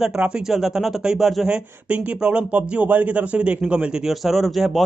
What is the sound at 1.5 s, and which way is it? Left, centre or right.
Speech, right.